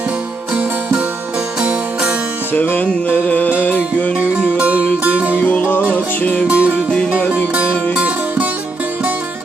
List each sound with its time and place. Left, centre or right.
1.6 s music: right
2.5 s music: left
2.8 s music: left
4.2 s music: right
5.4 s music: left
5.9 s music: left
6.5 s music: right
7.9 s music: right